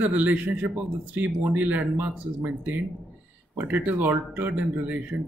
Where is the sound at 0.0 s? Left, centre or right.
Right.